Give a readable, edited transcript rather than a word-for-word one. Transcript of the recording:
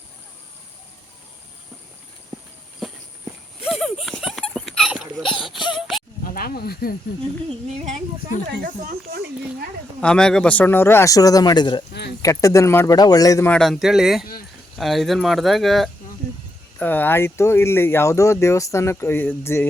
ನೀವ್ ಹೆಂಗ್ ಹಚ್ಕೊಂಡ್ರೆ ಹಂಗ ತೊಗೊಂಡ್ ತೊಗೊಂಡ್ ಹಿಂಗ್ ಹಿಂಗ್ ಮಾಡಿ. ಆಮ್ಯಾಗ ಬಸವಣ್ಣವರು ಆಶೀರ್ವಾದ ಮಾಡಿದ್ರು, ಕೆಟ್ಟದ್ದನ್ನು ಮಾಡಬೇಡ, ಒಳ್ಳೇದು ಮಾಡ ಅಂತೇಳಿ. ಇದನ್ನ ಮಾಡಿದಾಗ ಆಯಿತು. ಇಲ್ಲಿ ಯಾವುದೋ ದೇವಸ್ಥಾನಕ್ಕೆ.